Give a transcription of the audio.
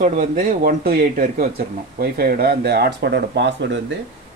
வந்து 128 வரைக்கும் வச்சிடணும். ஒய்ஃபையோட அந்த ஹாட்ஸ்பாட்டோட பாஸ்வேர்டு வந்து.